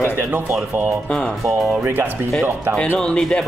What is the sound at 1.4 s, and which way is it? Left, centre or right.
Speech, centre.